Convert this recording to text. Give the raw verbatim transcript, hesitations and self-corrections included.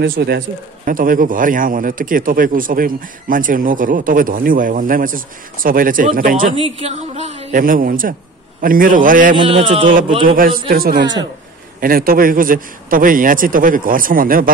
सोधेको छु। तपाईँको घर यहाँ भनेर त के तपाईँको सबै मान्छेहरू नोकर हो? तपाईँ धनी भयो भन्दैमा चाहिँ सबैलाई चाहिँ हेप्न पाइन्छ? हेप्न हुन्छ? अनि मेरो घर यहाँ भन्दैमा चाहिँ जोला जोबातिर सोध्नुहुन्छ होइन? तपाईँको चाहिँ तपाईँ यहाँ चाहिँ तपाईँको घर छ भन्दैमा।